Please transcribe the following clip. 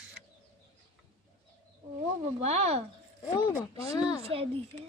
ও বাবা, ও বাবা, দিছে।